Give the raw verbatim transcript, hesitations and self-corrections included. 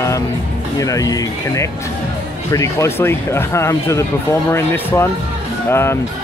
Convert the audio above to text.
Um, you know, you connect pretty closely um, to the performer in this one. Um,